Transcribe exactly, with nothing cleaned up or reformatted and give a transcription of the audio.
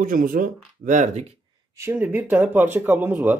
Ucumuzu verdik. Şimdi bir tane parça kablomuz var.